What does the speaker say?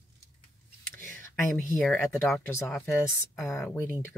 I am here at the doctor's office waiting to go.